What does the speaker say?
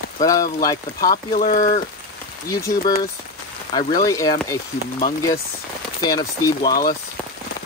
But of like the popular YouTubers, I really am a humongous fan of Steve Wallace.